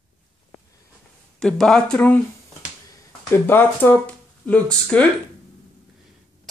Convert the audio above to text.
The bathroom, the bathtub looks good.